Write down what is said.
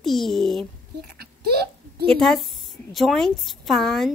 It has joints, fan,